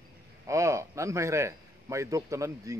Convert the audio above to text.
Anăn hmei hriê, hmei dôk tinăn jing.